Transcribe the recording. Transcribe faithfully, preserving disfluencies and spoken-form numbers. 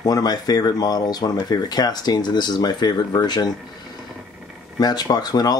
One of my favorite models, one of my favorite castings, and this is my favorite version. Matchbox went all